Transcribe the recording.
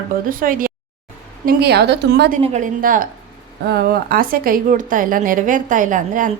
ಮಾಡ್ಬೋದು. ಸೊ ಇದು ನಿಮಗೆ ಯಾವುದೋ ತುಂಬ ದಿನಗಳಿಂದ ಆಸೆ ಕೈಗೂಡ್ತಾ ಇಲ್ಲ, ನೆರವೇರ್ತಾ ಇಲ್ಲ ಅಂದರೆ.